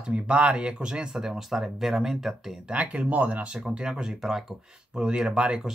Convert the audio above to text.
Bari e Cosenza devono stare veramente attente, anche il Modena se continua così, però ecco, volevo dire Bari e Cosenza.